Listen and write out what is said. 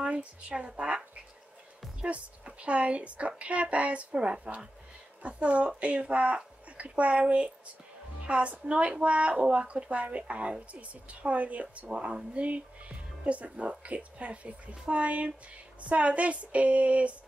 Nice, show the back. Just a plain, it's got Care Bears Forever. I thought either I could wear it as nightwear or I could wear it out. It's entirely up to what I do. Doesn't look, it's perfectly fine. So this is